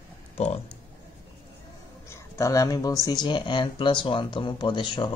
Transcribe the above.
পদ। তাহলে আমি বলছি যে n plus ওয়ানতম পদের সহগ।